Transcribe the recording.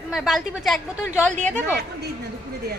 বালতি বলছে এক বোতল জল দিয়ে দেবো? এখন দিস না, দুপুরে দেওয়া।